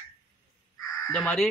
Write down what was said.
இந்த மாதிரி.